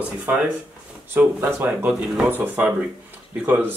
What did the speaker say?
45. So that's why I got a lot of fabric, because